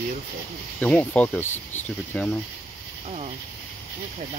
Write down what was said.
Beautiful. It won't focus, stupid camera. Oh, okay.